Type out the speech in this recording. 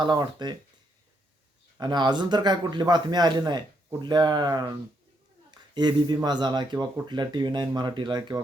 मला वाटतंय. आणि अजून तर काय कुठली बातमी आली नाही कुठल्या ABP माझाला किंवा कुठल्या TV9 मराठीला किंवा.